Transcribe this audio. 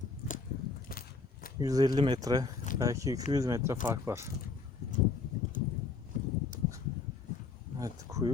150 metre, belki 200 metre fark var. Evet, kuyu.